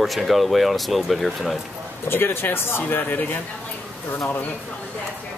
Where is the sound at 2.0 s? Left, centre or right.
Left.